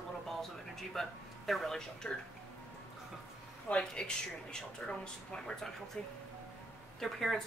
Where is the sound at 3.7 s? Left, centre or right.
Left.